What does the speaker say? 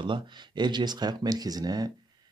Erciyes Kayak Merkezi'ne.